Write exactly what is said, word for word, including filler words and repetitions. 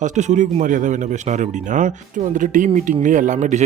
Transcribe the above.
First Suryakumar Yadav என்ன பேசினார் அப்படின்னா, ஃபஸ்ட்டு வந்துட்டு டீம் மீட்டிங்லேயே எல்லாமே டிசைட்.